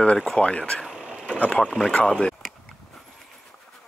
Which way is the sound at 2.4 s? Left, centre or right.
Centre.